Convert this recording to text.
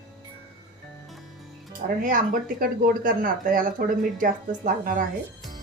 कारण हे आंबट तिखट गोड करणार तर याला थोडं मीठ जास्तच लागणार आहे.